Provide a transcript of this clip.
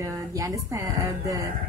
The understand the.